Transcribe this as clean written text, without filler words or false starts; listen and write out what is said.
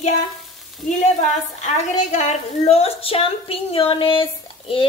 Y le vas a agregar los champiñones.